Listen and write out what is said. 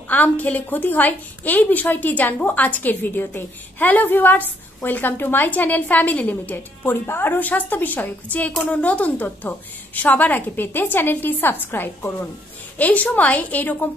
আম খেলে ক্ষতি হয়, এই বিষয়টি জানবো আজকের ভিডিওতে। Hello viewers, welcome to my channel Family Limited. পরিবার ও স্বাস্থ্য বিষয়ক যে কোনো নতুন তথ্য সবার আগে পেতে চ্যানেলটি সাবস্ক্রাইব করুন। এই সময় এইরকম।